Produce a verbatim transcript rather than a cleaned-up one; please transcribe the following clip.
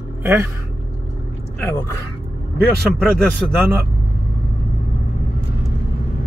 E, evo ga. Bio sam pre deset dana.